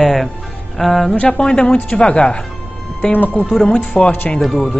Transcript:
No Japão ainda é muito devagar. Tem uma cultura muito forte ainda do